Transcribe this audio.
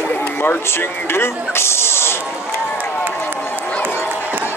Marching Dukes.